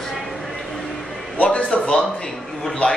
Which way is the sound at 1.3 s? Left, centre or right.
Left.